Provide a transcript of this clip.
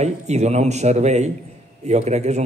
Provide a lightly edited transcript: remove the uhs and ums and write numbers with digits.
I donar un servei, jo crec que és un